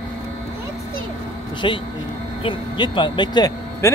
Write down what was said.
Şey, dur gitme, bekle. Benim.